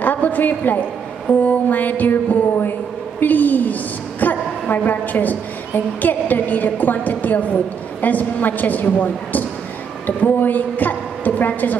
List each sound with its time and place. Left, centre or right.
0.0 s a woman's voice: left
4.2 s a sound: left
6.0 s a woman's voice: left